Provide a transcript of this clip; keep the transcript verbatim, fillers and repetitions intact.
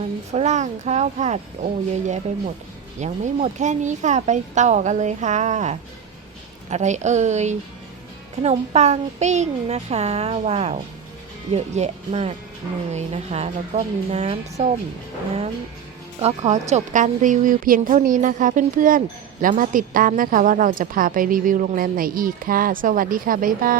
มันฝรั่งข้าวผัด โอ้เยอะแยะไปหมด ยังไม่หมดแค่นี้ค่ะ ไปต่อกันเลยค่ะ อะไรเอ่ย ขนมปังปิ้งนะคะ ว้าว เยอะแยะมากเลยนะคะ แล้วก็มีน้ำส้ม น้ำ ก็ขอจบการรีวิวเพียงเท่านี้นะคะเพื่อนๆ แล้วมาติดตามนะคะว่าเราจะพาไปรีวิวโรงแรมไหนอีกค่ะ สวัสดีค่ะ บ๊ายบาย